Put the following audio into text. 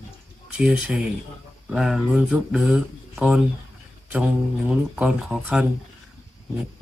Chia sẻ và luôn giúp đỡ con trong những lúc con khó khăn.